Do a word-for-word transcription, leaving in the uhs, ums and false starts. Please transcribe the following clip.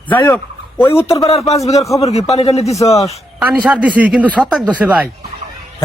যাই হোক, ওই উত্তর পাড়ার পাঁচ বিঘার খবর কি? পানি টানি দিছস? পানি সার দিছি, কিন্তু ছত্রাক দোষে ভাই।